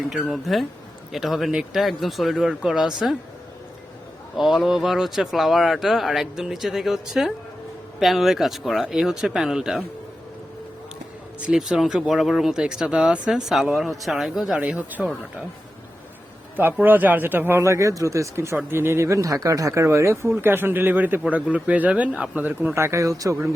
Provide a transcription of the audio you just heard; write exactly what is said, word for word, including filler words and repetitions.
প্রিন্টের মধ্যে। এটা হবে নেকটা, একদম সলিড ওয়ার্ক করা আছে। অল ওভার হচ্ছে ফ্লাওয়ার আর্ট, আর একদম নিচে থেকে হচ্ছে প্যানেলে কাজ করা। এই হচ্ছে প্যানেলটা। স্লিভসের অংশ বরাবরের মতো এক্সট্রা দেওয়া আছে। সালোয়ার হচ্ছে আড়াই গজ, আর এই হচ্ছে ওড়নাটা। তো আপনারা যার যেটা ভালো লাগে দ্রুত স্ক্রিনশট দিয়ে নিয়ে নেবেন। ঢাকা, ঢাকার বাইরে full cash on ডেলিভারিতে প্রোডাক্টগুলো পেয়ে যাবেন। আপনাদের কোনো টাকাই হচ্ছে অগ্রিম।